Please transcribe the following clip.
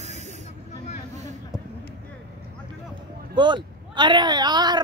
गोल। अरे यार।